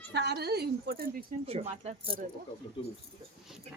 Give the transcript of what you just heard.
Sir, important విషయం కొన్ని మాట్లాడతారు.